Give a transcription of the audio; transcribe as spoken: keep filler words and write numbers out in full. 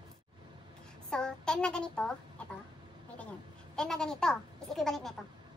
So, ten na ganito, ito, wait yan. ten na ganito is equivalent nito.